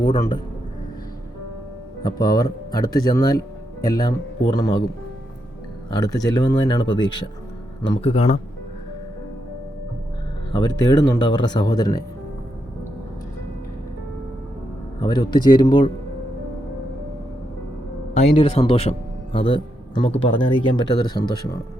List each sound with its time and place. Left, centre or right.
0.0 s speech: centre
2.0 s speech: centre
5.9 s speech: centre
10.5 s speech: centre
15.0 s speech: centre
18.1 s a man's voice: centre